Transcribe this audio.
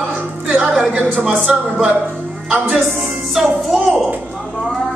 I got to get into my sermon, but I'm just so full.